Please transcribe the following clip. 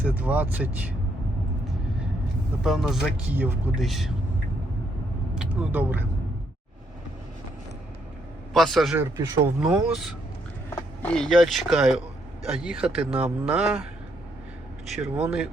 Т-20. Напевно, за Київ кудись. Ну, добре. Пасажир пішов в Новус. І я чекаю, а їхати нам на червоний.